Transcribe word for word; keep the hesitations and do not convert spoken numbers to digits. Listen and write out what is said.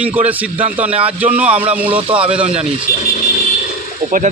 করে সিদ্ধান্ত নেওয়ার জন্য আমরা মূলত আবেদন জানিয়েছি। উপাচার্য।